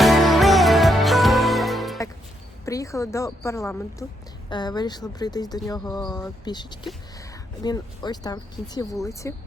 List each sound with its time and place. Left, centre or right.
0.0 s music: centre
2.6 s a woman's voice: centre